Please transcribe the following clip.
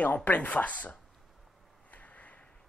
En pleine face.